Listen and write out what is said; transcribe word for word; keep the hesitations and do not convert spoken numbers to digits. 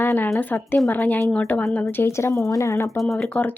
ഞാനാണ് സത്യം പറഞ്ഞാൽ ഞാൻ ഇങ്ങോട്ട് വന്നത്. ചേച്ചിയുടെ മോനാണ്. അപ്പം അവർ കുറച്ച്.